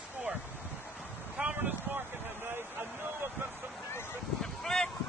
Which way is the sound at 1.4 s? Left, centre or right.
Right.